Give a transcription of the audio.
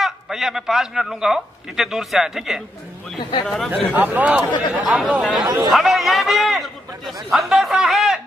भैया मैं 5 मिनट लूंगा, इतने दूर से आए, ठीक है। हमें ये भी अंदेशा है।